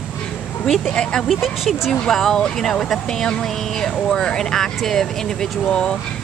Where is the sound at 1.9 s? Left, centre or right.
Centre.